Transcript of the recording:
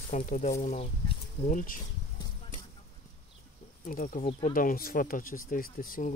Ca întotdeauna mulci. Dacă vă pot da un sfat, acesta este singurul.